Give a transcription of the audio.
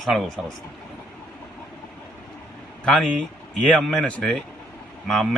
ఒకసారి వస్తుంది. కానీ ఏ అమ్మాయినా సరే మా అమ్మాయి.